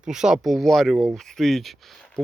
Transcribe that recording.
Корпуса поварював, стоїть.